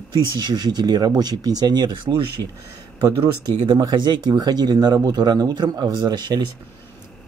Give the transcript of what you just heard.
Тысячи жителей, рабочие, пенсионеры, служащие, подростки и домохозяйки выходили на работу рано утром, а возвращались.